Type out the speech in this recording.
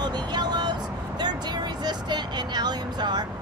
The yellows, they're deer resistant and alliums are.